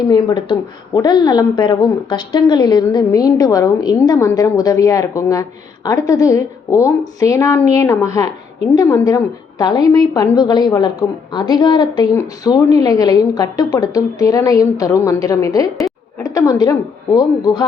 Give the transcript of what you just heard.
மேம்படுத்தும். உடல் நலம் பெறவும் கஷ்டங்களிலிருந்து மீண்டு வரவும் இந்த மந்திரம் உதவியாக இருக்குங்க. அடுத்தது ஓம் சேனான்யே நமக. இந்த மந்திரம் தலைமை பண்புகளை வளர்க்கும், அதிகாரத்தையும் சூழ்நிலைகளையும் கட்டுப்படுத்தும் திறனையும் தரும் மந்திரம் இது. அடுத்த மந்திரம் ஓம் குஹா.